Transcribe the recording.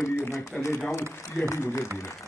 लिए मैं चले जाऊं, यही मुझे जीना।